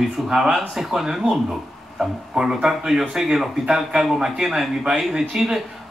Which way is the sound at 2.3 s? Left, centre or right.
Centre.